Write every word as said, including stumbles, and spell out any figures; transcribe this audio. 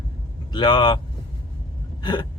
Для.